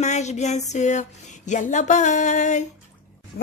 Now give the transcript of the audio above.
Bien sûr. يلا bye.